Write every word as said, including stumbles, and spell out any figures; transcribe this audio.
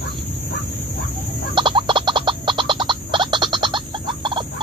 (no speech)